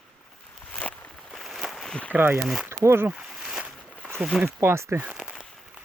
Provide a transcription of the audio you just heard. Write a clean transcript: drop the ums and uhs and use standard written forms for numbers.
Під край я не підходжу, щоб не впасти.